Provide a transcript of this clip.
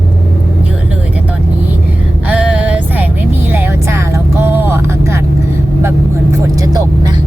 เยอะเลยแต่ตอนนี้ แสงไม่มีแล้วจ้าแล้วก็อากาศ แบบเหมือนฝนจะตกนะ